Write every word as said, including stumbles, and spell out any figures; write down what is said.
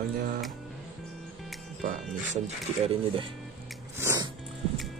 Apa Nissan G T R ini deh.